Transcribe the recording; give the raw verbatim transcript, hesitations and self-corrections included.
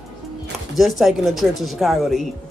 Just taking a trip to Chicago to eat.